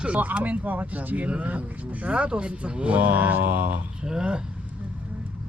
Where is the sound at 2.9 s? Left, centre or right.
Right.